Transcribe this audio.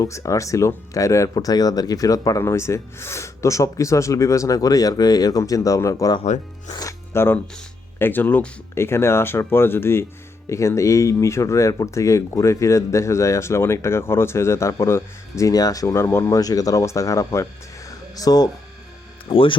লোক আসছিল Cairo airport থেকে, তাদেরকে ফেরত পাঠানো হয়েছে। তো সব কিছু আসলে বিবেচনা করেই আর এরকম চিন্তা ভাবনা করা হয়। কারণ একজন লোক এখানে আসার পরে যদি এখানে এই মিশরের এয়ারপোর্ট থেকে ঘুরে ফিরে দেশে যায়, আসলে অনেক টাকা খরচ হয়ে যায়। তারপরে যিনি আসে ওনার মন মানসিকতার অবস্থা খারাপ হয়। সো ওই।